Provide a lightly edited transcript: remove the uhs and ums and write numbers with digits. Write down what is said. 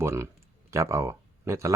บนจับเอาในตาราง